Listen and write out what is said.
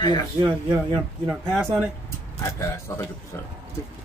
You know, pass on it? I pass 100%.